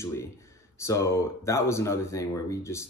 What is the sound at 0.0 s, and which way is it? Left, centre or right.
Speech, centre.